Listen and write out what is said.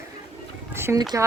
Şimdiki